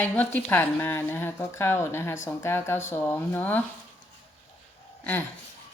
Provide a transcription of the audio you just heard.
งวดที่ผ่านมานะคะก็เข้านะคะ2992เนาะ อ่ะ